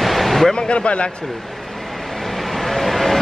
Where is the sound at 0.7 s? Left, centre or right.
Left.